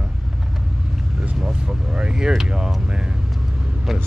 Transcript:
This motherfucker right here, y'all, man. But it's